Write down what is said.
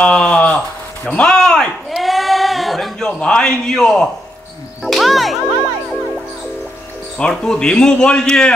જમાઈ, હું સમજો માઈ ગયો, પણ તું ધીમું બોલજે.